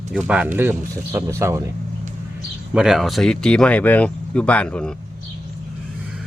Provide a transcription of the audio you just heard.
อยู่บ้านลืมซ้ำเศร้านี่ ไม่ได้เอาสถิติมาให้เบิ่งอยู่บ้านพุ่น